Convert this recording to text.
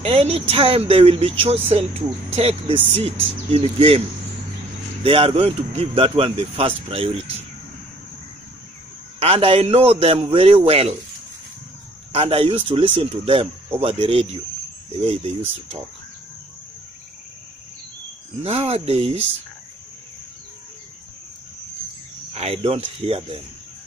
Anytime they will be chosen to take the seat in the Gem, they are going to give that one the first priority. And I know them very well. And I used to listen to them over the radio, the way they used to talk. Nowadays, I don't hear them.